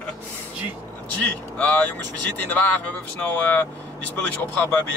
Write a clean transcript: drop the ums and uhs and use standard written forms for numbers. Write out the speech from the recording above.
G. G. Ah, jongens, we zitten in de wagen. We hebben even snel die spulletjes opgehaald bij.